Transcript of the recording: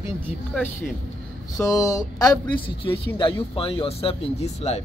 Depression. So every situation that you find yourself in this life,